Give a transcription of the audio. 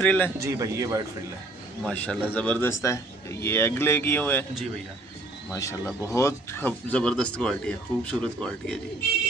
Frill है? जी भाई, ये वाइट फ्रिल है। माशाल्लाह ज़बरदस्त है। ये एग ले किए हुए हैं? जी भैया। माशाल्लाह बहुत ज़बरदस्त क्वालिटी है, खूबसूरत क्वालिटी है जी।